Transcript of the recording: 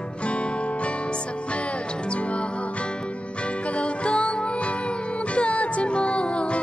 Sak hmel tha chuan ka lo tawng ta che maw.